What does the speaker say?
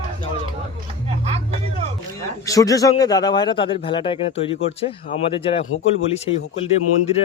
সূর্যের সঙ্গে দাদা ভাইরা তাদের ভেলাটা এখানে তৈরি করছে। আমাদের যারা হোকল বলি, সেই হোকল দিয়ে মন্দিরের।